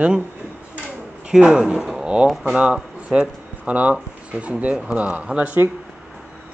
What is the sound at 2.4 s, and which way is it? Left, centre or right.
Speech, right.